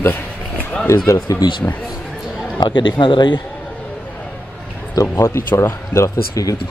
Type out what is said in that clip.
इस दरख्त के बीच में आके देखना ज़रा, ये तो बहुत ही चौड़ा दरख्त है, इसके गिर्द।